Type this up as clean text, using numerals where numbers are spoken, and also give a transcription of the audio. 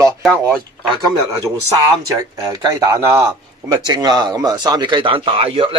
而家我今日啊用三隻雞蛋啦，咁啊蒸啦，咁啊三隻雞蛋大約咧。